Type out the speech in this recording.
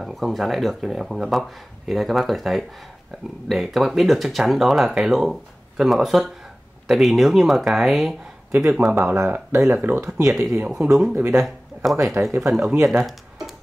Cũng không dán lại được cho nên em không dám bóc. Thì đây các bác có thể thấy, để các bác biết được chắc chắn đó là cái lỗ cân bằng áp suất. Tại vì nếu như mà cái việc mà bảo là đây là cái lỗ thoát nhiệt ấy thì nó cũng không đúng. Tại vì đây các bác có thể thấy cái phần ống nhiệt đây.